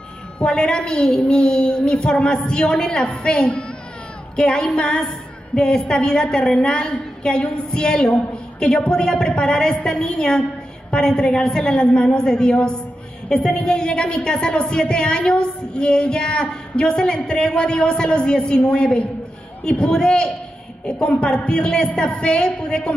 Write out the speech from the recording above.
Cuál era mi formación en la fe, que hay más de esta vida terrenal, que hay un cielo, que yo podía preparar a esta niña para entregársela en las manos de Dios. Esta niña llega a mi casa a los 7 años y yo se la entrego a Dios a los 19 y pude compartirle esta fe, pude